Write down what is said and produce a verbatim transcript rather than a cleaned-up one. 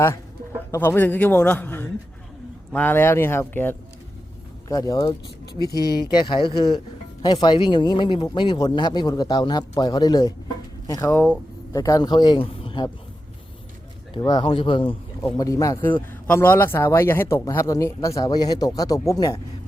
เราเผาไม่ถึงครึ่งชั่วโมงเนาะ มาแล้วนี่ครับแก๊ส ก็เดี๋ยววิธีแก้ไขก็คือให้ไฟวิ่งอย่างนี้ไม่มีไม่มีผลนะครับ ไม่มีผลกับเตานะครับ ปล่อยเขาได้เลย ให้เขาจัดการเขาเองนะครับ ถือว่าห้องเชื้อเพลิงออกมาดีมาก คือความร้อนรักษาไว้อย่าให้ตกนะครับ ตอนนี้รักษาไว้อย่าให้ตกถ้าตกปุ๊บเนี่ย